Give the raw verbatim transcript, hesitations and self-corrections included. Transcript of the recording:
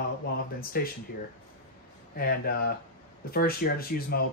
While I've been stationed here. And uh, the first year I just used my old